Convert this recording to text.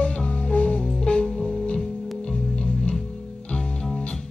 (no speech)